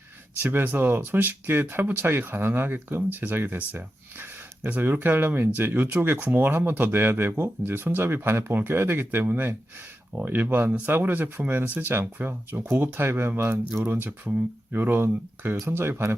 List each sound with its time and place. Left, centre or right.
0.3 s speech: right